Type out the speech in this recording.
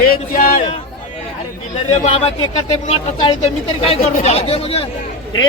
43. अरे दिलं रे बाबा, ते का ते मोठा चाळी, मी तरी काय करू त्याला?